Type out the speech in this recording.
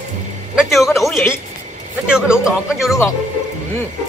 Nó chưa có đủ vị, nó chưa có đủ ngọt, nó chưa đủ ngọt.